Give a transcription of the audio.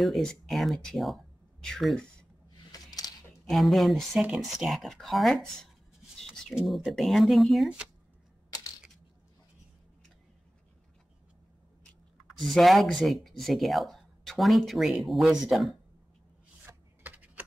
Is Amitiel, truth. And then the second stack of cards, let's just remove the banding here. Zagzagel, 23, wisdom.